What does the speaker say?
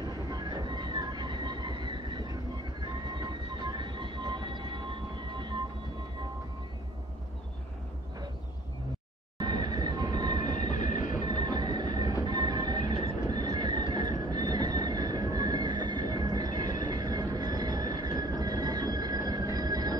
(no speech)